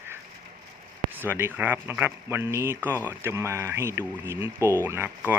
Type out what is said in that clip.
สวัสดีครับนะครับ วันนี้ก็จะมาให้ดูหินโป่นะครับก้อน